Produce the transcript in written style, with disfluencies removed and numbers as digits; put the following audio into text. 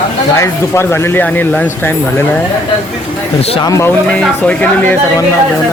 Guys, दुपार झालेली आहे आणि लंच टाईम झालेला आहे. तर श्याम भाऊंनी सोय केलेली आहे सर्वांना जेवणा.